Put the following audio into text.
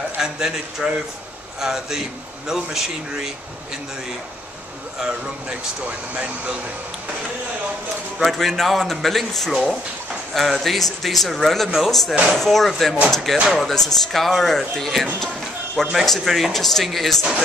And then it drove the mill machinery in the room next door, in the main building. Right, we're now on the milling floor. These are roller mills. There are four of them altogether, or there's a scourer at the end. What makes it very interesting is that